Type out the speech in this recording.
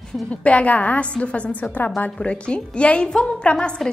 pH ácido fazendo seu trabalho por aqui. E aí, vamos pra máscara.